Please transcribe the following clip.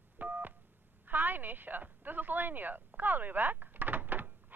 Hi, Nisha. This is Lenia. Call me back.